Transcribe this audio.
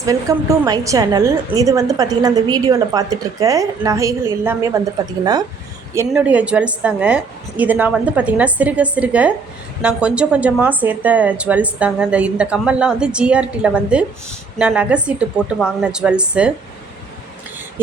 Welcome to my channel. இது வந்து பார்த்திங்கன்னா அந்த வீடியோவில் பார்த்துட்ருக்க நகைகள் எல்லாமே வந்து பார்த்திங்கன்னா என்னுடைய ஜுவல்ஸ் தாங்க. இது நான் வந்து பார்த்திங்கன்னா சிறுக சிறுக நான் கொஞ்சம் கொஞ்சமாக சேர்த்த ஜுவல்ஸ் தாங்க. இந்த கம்மல்லாம் வந்து ஜிஆர்டியில் வந்து நான் நகை சீட்டு போட்டு வாங்கின ஜுவல்ஸு.